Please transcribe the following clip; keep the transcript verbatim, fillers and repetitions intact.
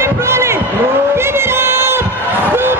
Rolling. Give it up.